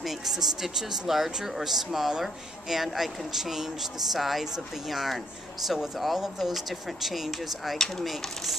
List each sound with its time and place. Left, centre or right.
0.0 s speech: centre
7.7 s speech: centre
8.1 s speech: centre